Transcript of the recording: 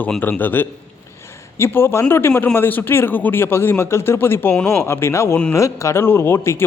கொண்டிருந்தது. இப்போது பண்ருட்டி மற்றும் அதை சுற்றி இருக்கக்கூடிய பகுதி மக்கள் திருப்பதி போகணும் அப்படின்னா ஒன்று கடலூர் ஓட்டிக்கு.